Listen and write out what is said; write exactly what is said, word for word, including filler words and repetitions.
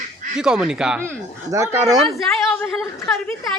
কি কও মনিকা? যার কারণ যাই অবহেলা করবি তাই।